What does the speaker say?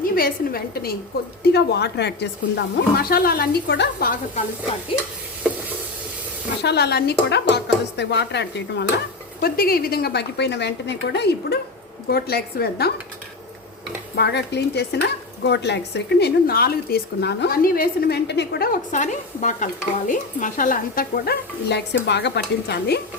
వేసిన వెంటనే కొద్దిగా వాటర్ యాడ్ చేసుకుందాము. మసాలాలన్నీ కూడా బాగా కలుస్తాయి. మసాలాలన్నీ కూడా బాగా కలుస్తాయి వాటర్ యాడ్ చేయడం వల్ల. కొద్దిగా ఈ విధంగా మగ్గిపోయిన వెంటనే కూడా ఇప్పుడు గోట్ లెగ్స్ వేద్దాం. బాగా క్లీన్ చేసిన గోట్ లెగ్స్ ఇక్కడ నేను 4 తీసుకున్నాను. అన్నీ వేసిన వెంటనే కూడా ఒకసారి బాగా కలుపుకోవాలి. మసాలా అంతా కూడా ఈ లెగ్స్ బాగా పట్టించాలి.